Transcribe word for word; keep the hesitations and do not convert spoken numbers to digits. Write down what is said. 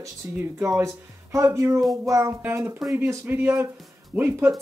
To you guys. Hope you're all well. Now in the previous video we put